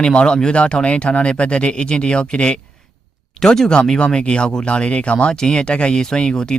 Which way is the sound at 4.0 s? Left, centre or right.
Left.